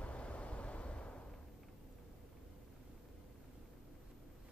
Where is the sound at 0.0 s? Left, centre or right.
Left.